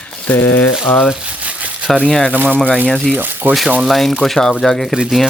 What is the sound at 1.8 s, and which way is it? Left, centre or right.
Speech, centre.